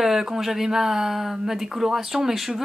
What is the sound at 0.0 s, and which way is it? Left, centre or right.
Speech, centre.